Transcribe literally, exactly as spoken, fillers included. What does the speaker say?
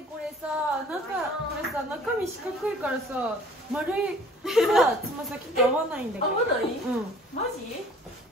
これさ、中これさ、中身四角いからさ、丸いさ、つま先と合わないんだけど。合わない？うん。マジ？